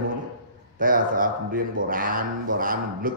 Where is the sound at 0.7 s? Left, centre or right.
Right.